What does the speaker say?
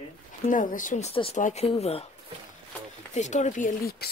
No, this one's just like Hoover. There's got to be a leak.